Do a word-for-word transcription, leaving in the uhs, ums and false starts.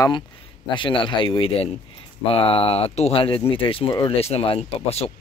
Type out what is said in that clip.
National Highway din. Mga two hundred meters more or less naman papasok.